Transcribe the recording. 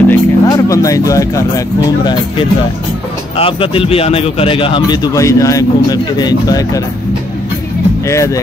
देखें हर बंदा एंजॉय कर रहा है, घूम रहा है, फिर रहा है। आपका दिल भी आने को करेगा, हम भी दुबई जाएं, घूमे फिरे, एंजॉय करें। ये देख।